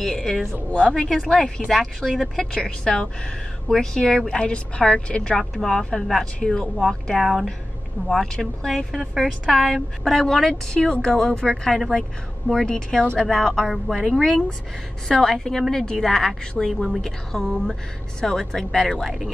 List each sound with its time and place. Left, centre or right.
0.0 s a sound: centre
0.7 s a woman's voice: left
1.7 s a woman's voice: centre; by 5.4 s left
5.4 s a woman's voice: centre
7.2 s speech: centre
8.2 s a woman's voice: centre
13.3 s a woman's voice: centre